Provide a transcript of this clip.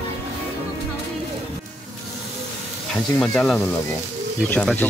반씩만 잘라 놓으려고. 육즙.